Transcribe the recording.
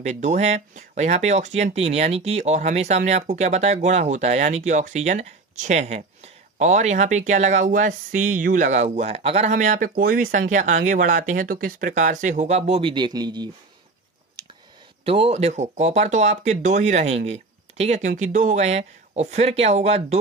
पे 2 है और यहाँ पे ऑक्सीजन 3, यानी कि और हमेशा हमने आपको क्या बताया, गुणा होता है, यानी कि ऑक्सीजन 6 है। और यहाँ पे क्या लगा हुआ है, Cu लगा हुआ है। अगर हम यहाँ पे कोई भी संख्या आगे बढ़ाते हैं तो किस प्रकार से होगा वो भी देख लीजिए। तो देखो कॉपर तो आपके 2 ही रहेंगे, ठीक है, क्योंकि 2 हो गए हैं। और फिर क्या होगा, 2।